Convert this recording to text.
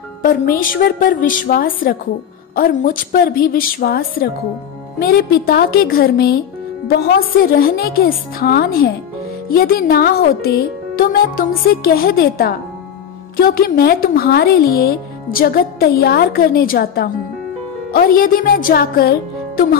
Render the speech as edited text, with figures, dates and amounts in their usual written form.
परमेश्वर पर विश्वास रखो और मुझ पर भी विश्वास रखो। मेरे पिता के घर में बहुत से रहने के स्थान हैं, यदि ना होते तो मैं तुमसे कह देता, क्योंकि मैं तुम्हारे लिए जगत तैयार करने जाता हूँ। और यदि मैं जाकर